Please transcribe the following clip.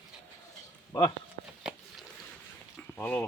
বাহ, ভালো।